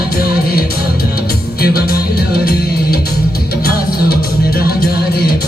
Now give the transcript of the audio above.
রে বানা কে বানাইল রে হাসন রাজা রে।